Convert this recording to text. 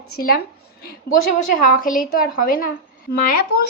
ছিলাম। বসে বসে হাওয়া খেলেই তো আর হবে না। মায়াপুর।